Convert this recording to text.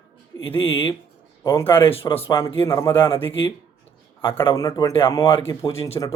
ఇది ఓంకారేశ్వర స్వామికి, నర్మదా నదికి, అక్కడ ఉన్నటువంటి అమ్మవారికి పూజించినటువంటి.